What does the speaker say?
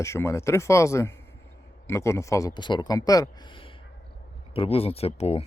Що в мене три фази, на кожну фазу по 40 ампер. Приблизно це по